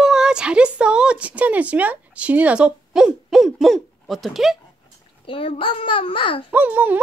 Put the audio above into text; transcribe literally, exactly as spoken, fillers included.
몽아 잘했어 칭찬해주면 신이 나서 몽, 몽, 몽. 어떻게? 멍멍멍. 몽, 몽,